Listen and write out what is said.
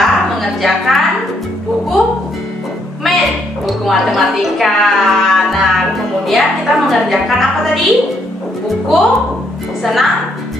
Mengerjakan buku Math, buku matematika. Nah, kemudian kita mengerjakan apa tadi? Buku senam.